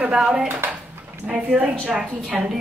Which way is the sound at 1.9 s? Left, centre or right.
Centre.